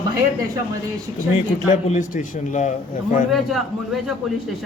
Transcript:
बाहेर देशामध्ये शिक्षण घेत तुम्ही कुठल्या आहे. पोलीस स्टेशनला FIR? मुंडव्याच्या police station.